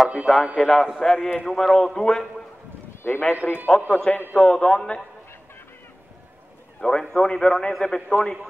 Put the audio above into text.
Partita anche la serie numero 2 dei metri 800 donne. Lorenzoni, Veronese, Bettoni,